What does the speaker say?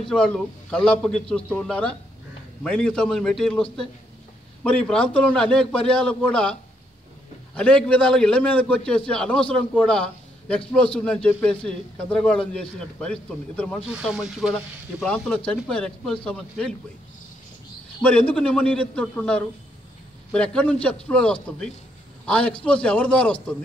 వాళ్ళు కళ్ళప్పగి చూస్తూ ఉన్నారా? మైనింగ్ సంబంధించిన మెటీరియల్ వస్తే మరి ఈ ప్రాంతంలో ఉన్న అనేక పర్యాలు కూడా అనేక విధాలుగా ఇళ్ల మీదకి వచ్చేసి అనవసరం కూడా ఎక్స్ప్లోజివ్ ఉందని చెప్పేసి గందరగోళం చేసినట్టు పరిస్థితి ఉంది. ఇద్దరు మనుషులకు సంబంధించి కూడా ఈ ప్రాంతంలో చనిపోయారు, ఎక్స్ప్లోజివ్ సంబంధించి పేలిపోయి. మరి ఎందుకు నిమ్మ నీరెత్తినట్టున్నారు? మరి ఎక్కడి నుంచి ఎక్స్ప్లోజ్ వస్తుంది? ఆ ఎక్స్ప్లోజ్ ఎవరి ద్వారా వస్తుంది?